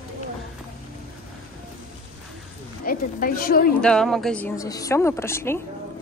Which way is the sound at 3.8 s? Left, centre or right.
Centre.